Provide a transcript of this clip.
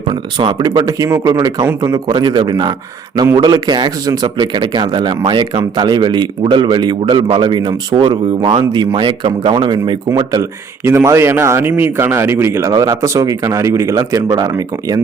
பண்ணுது. ஸோ அப்படிப்பட்ட ஹீமோகுளோபினோட கவுண்ட் வந்து குறைஞ்சது அப்படின்னா நம் உடலுக்கு ஆக்சிஜன் சப்ளை கிடைக்காதால மயக்கம், தலைவலி, உடல் வலி, உடல் பலவீனம், சோர்வு, வாந்தி, மயக்கம், கவனமின்மை, குமட்டல் இந்த மாதிரியான அனிமிக்கான அறிகுறிகள், அதாவது ரத்த சோகைக்கான அறிகுறிகள்லாம் தென்பட ஆரம்பிக்கும்.